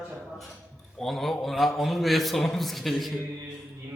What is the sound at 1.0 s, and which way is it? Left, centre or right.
A man's voice, centre.